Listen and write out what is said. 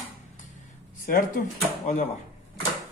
Certo? Olha lá.